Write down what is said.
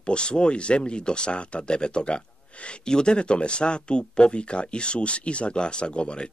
Po svoj zemlji do sata devetoga. I u devetome satu povika Isus iza glasa govoreći.